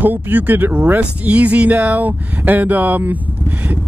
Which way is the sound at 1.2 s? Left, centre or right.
Right.